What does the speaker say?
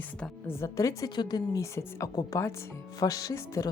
За 31 місяць окупації фашисти.